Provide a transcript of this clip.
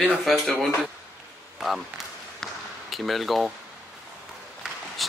Vinder første runde. Bam. Kim Elgaard.